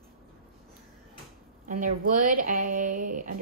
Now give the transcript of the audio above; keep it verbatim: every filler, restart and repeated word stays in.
And they're wood. I